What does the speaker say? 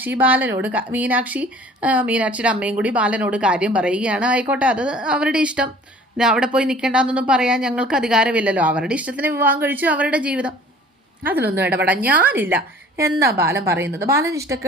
ബാലനോട് മീനാക്ഷിയുടെ അമ്മയും കൂടി ബാലനോട് കാര്യം പറയുകയാണ്. ആയിക്കോട്ടെ, അത് അവരുടെ ഇഷ്ടം, അവിടെ പോയി നിൽക്കണ്ടെന്നൊന്നും പറയാൻ ഞങ്ങൾക്ക് അധികാരമില്ലല്ലോ. അവരുടെ ഇഷ്ടത്തിന് വിവാഹം കഴിച്ചു, അവരുടെ ജീവിതം, അതിലൊന്നും ഇടപെടാൻ ഞാനില്ല എന്നാ ബാലൻ പറയുന്നത്. ബാലൻ.